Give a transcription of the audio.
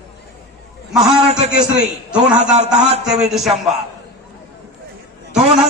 Maharashtra Kesari 2010, 23 December. 2000.